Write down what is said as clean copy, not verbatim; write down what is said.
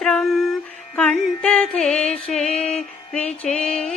कण्ठदेशे.